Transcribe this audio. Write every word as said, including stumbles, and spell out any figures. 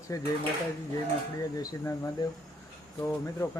છે. જય માતાજી, જય મા ખોડિયાર, જય સિદ્ધનાથ મહાદેવ. તો મિત્રો.